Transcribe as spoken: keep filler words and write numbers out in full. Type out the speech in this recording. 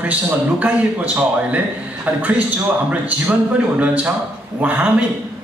ख्रिस्टसँग लुकाइएको छ अहिले। अनि ख्रिस्ट जो हाम्रो जीवन पनि हुनुहुन्छ, उहाँमै।